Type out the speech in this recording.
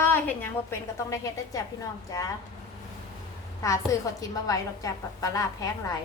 เฮ็ดหยังบ่เป็นก็ต้องได้เฮ็ดได้จ้ะพี่น้องจ้า ถ้าซื้อเขากินบ่ไหวหรอกจ้ะปลาร้าแพงหลาย